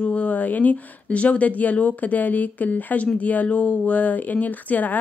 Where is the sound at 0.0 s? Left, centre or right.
Left.